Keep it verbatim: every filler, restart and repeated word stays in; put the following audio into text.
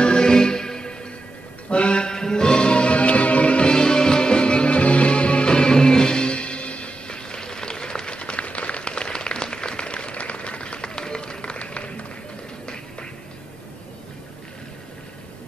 ฝาก